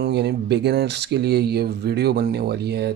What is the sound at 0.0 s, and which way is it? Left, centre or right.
Speech, right.